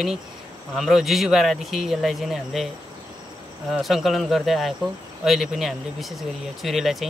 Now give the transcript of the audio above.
पनि हाम्रो जुजुबारादेखि यसलाई चाहिँ हामीले सङ्कलन गर्दै आएको। अहिले पनि हामीले विशेष गरी यो चुरेलाई चाहिँ।